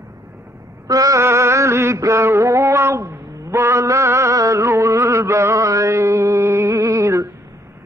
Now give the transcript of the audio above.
ذلك هو الضلال البعيد.